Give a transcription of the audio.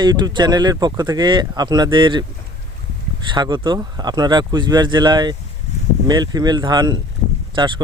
YouTube চ্যানেলের পক্ষ থেকে আপনাদের স্বাগত। আপনারা কুচবিহার জেলায় মেল ফিমেল ধান চাষ।